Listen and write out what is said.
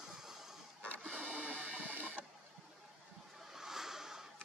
(no speech)